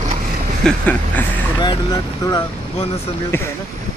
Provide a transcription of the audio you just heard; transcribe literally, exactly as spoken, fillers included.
तो bad luck थोड़ा bonus तो मिलता है ना।